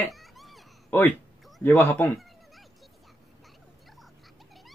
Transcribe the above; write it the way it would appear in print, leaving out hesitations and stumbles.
Uy, llegó a Japón.